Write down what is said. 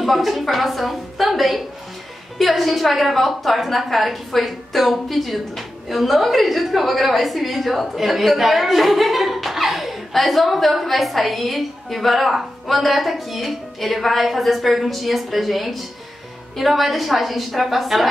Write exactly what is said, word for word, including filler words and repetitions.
Box de informação também. E hoje a gente vai gravar o Torta na Cara, que foi tão pedido. Eu não acredito que eu vou gravar esse vídeo, ó, tô É verdade. Mas vamos ver o que vai sair e bora lá. O André tá aqui, ele vai fazer as perguntinhas pra gente e não vai deixar a gente trapacear.